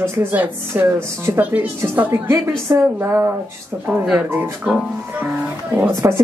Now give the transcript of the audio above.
Слезать с частоты Геббельса на частоту Вердиевскую. Вот, спасибо.